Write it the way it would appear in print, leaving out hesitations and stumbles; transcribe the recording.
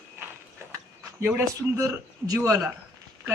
एवढ्या सुंदर जीवाला.